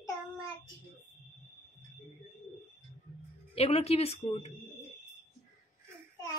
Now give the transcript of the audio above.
এগুলো কি বিস্কুট?